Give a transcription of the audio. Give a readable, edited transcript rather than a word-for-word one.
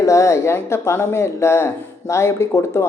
இல்லை, என்கிட்ட பணமே இல்லை, நான் எப்படி கொடுத்து?